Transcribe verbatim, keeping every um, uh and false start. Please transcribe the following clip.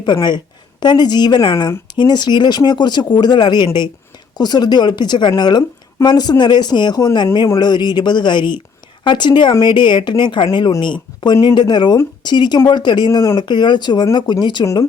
പെങ്ങൾ തന്റെ ജീവനാണ്. ഇനി ശ്രീലക്ഷ്മിയെക്കുറിച്ച് കൂടുതൽ അറിയണ്ടേ? കുസൃതി ഒളിപ്പിച്ച കണ്ണുകളും മനസ്സ് നിറയെ സ്നേഹവും നന്മയുമുള്ള ഒരു ഇരുപതുകാരി. അച്ഛന്റെ അമ്മയുടെ ഏട്ടന്റെയും കണ്ണിലുണ്ണി. പൊന്നിന്റെ നിറവും ചിരിക്കുമ്പോൾ തെളിയുന്ന നുണക്കുഴികൾ ചുവന്ന കുഞ്ഞിച്ചുണ്ടും.